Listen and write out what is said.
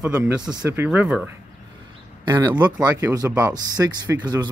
Of the Mississippi River. And it looked like it was about 6 feet, because it was